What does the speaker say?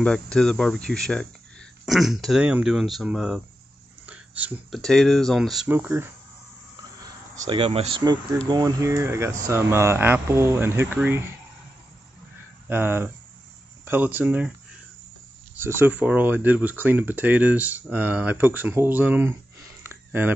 Back to the barbecue shack. Today I'm doing some potatoes on the smoker. So I got my smoker going here. I got some apple and hickory pellets in there. So far all I did was clean the potatoes. I poked some holes in them and I